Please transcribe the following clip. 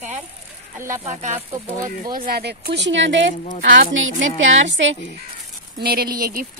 खैर, अल्लाह पाक आपको बहुत बहुत ज्यादा खुशियां दे। आपने इतने प्यार से मेरे लिए गिफ्ट।